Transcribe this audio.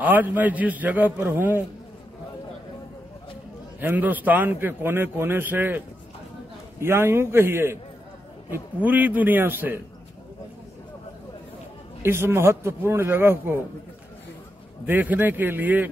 आज मैं जिस जगह पर हूं, हिंदुस्तान के कोने कोने से, या यूं कहिए कि पूरी दुनिया से इस महत्वपूर्ण जगह को देखने के लिए।